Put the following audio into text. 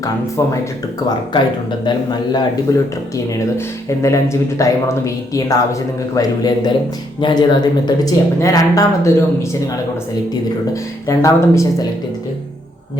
Confirm ആയിട്ട് trick വർക്കായിട്ടുണ്ട്. എന്തായാലും നല്ല അടിപൊളി ട്രിക്ക് തന്നെയാണിത്. എന്തായാലും 5 മിനിറ്റ് ടൈമറൊന്നും വെയിറ്റ് ചെയ്യേണ്ട ആവശ്യം നിങ്ങൾക്ക് വരില്ല. എന്തായാലും ഞാൻ ചെയ്ത അതേ മെത്തേഡ് ചെയ്യാം. അപ്പം ഞാൻ രണ്ടാമത്തെ ഒരു മിഷൻ കൂടെ സെലക്ട് ചെയ്തിട്ടുണ്ട്. രണ്ടാമത്തെ മിഷൻ സെലക്ട് ചെയ്തിട്ട്.